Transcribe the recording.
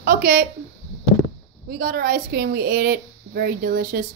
Okay, we got our ice cream. We ate it. Very delicious.